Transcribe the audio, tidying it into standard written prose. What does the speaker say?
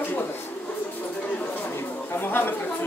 Та нога не працює.